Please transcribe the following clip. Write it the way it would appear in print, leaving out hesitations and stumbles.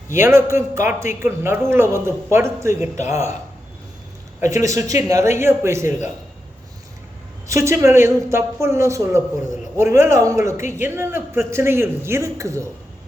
எனக்கும் கார்த்திக்கும் நடுவில் வந்து படுத்துக்கிட்டா. ஆக்சுவலி சுச்சி நிறைய பேசியிருக்காங்க. சுச்சி மேலே எதுவும் தப்புலாம் சொல்ல போகிறதில்ல. ஒருவேளை அவங்களுக்கு என்னென்ன பிரச்சனைகள் இருக்குதோ.